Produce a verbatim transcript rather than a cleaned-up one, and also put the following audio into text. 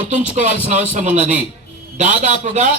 గుర్తుంచుకోవాల్సిన అవసరం ఉన్నది. దాదాపుగా.